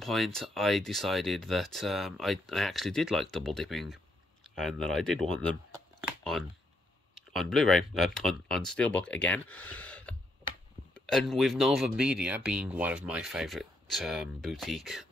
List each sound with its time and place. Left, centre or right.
0.0 s speech: centre
7.2 s speech: centre